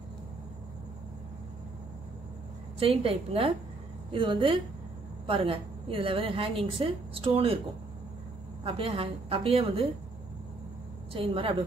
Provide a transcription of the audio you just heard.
Chain டைப்புங்க. இது வந்து பாருங்கள், இதில் வந்து ஹேங்கிங்ஸு ஸ்டோனு இருக்கும். அப்படியே வந்து செயின் மாதிரி அப்படியே.